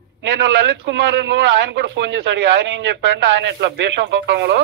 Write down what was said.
నేను లలిత్ కుమార్ కూడా ఆయన కూడా ఫోన్ చేసి అడిగి ఆయన ఏం చెప్పాడంటే ఆయన ఇట్లా భీష్మపురంలో.